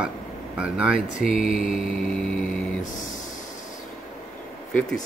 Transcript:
A 1957.